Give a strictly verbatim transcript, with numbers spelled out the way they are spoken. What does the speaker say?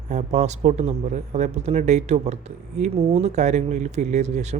Passport number, അതേപോലെ തന്നെ date of birth, ഈ മൂന്ന് കാര്യങ്ങൾ ഇതിൽ ഫില്ല് ചെയ്തതിന് ശേഷം.